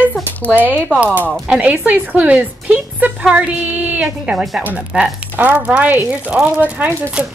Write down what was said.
Is play ball. And Aislee's clue is pizza party. I think I like that one the best. All right, here's all the kinds of